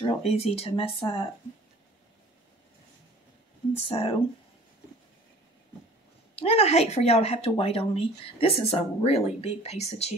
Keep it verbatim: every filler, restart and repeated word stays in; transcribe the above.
Real easy to mess up. And so, and I hate for y'all to have to wait on me. This is a really big piece of cheese.